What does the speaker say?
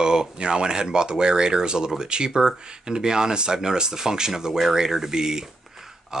You know, I went ahead and bought the Waerator. It was a little bit cheaper, and to be honest, I've noticed the function of the Waerator to be